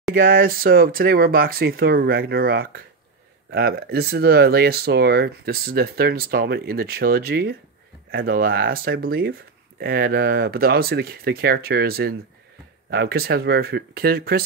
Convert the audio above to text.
Hey guys, so today we're unboxing Thor Ragnarok. This is the latest Thor. This is the third installment in the trilogy, and the last, I believe. And but obviously the character is in Chris Hemsworth. Chris.